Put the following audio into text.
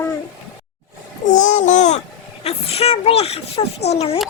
7. அஸ்ஹாபுல் ஹஃபுஃப் எனும்.